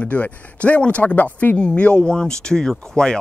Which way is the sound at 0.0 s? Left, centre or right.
Left.